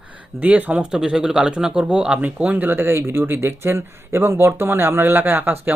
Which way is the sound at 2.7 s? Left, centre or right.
Right.